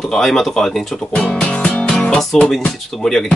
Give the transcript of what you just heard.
とか合間とかはね、ちょっとこう、バス多めにしてちょっと盛り上げて。